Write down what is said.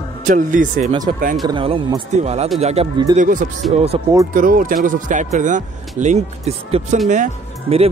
जल्दी से। मैं इस पर प्रैंक करने वाला हूँ मस्ती वाला, तो जाके आप वीडियो देखो, सपोर्ट करो और चैनल को सब्सक्राइब कर देना। लिंक डिस्क्रिप्शन में है। मेरे।